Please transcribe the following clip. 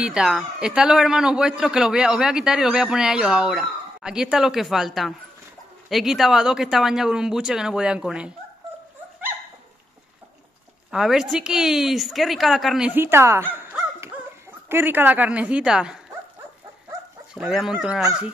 Están los hermanos vuestros que os voy a quitar y los voy a poner a ellos ahora. Aquí están los que faltan. He quitado a dos que estaban ya con un buche que no podían con él. A ver, chiquis, qué rica la carnecita. Qué rica la carnecita. Se la voy a amontonar así.